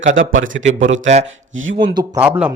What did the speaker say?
ಪರಿಸ್ಥಿತಿ ಬರುತ್ತೆ. ಈ ಒಂದು ಪ್ರಾಬ್ಲಮ್.